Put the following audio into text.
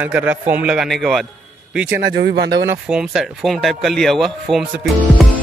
कर रहा है फोम लगाने के बाद। पीछे ना जो भी बांधा हुआ ना फोम टाइप का लिया हुआ, फोम से।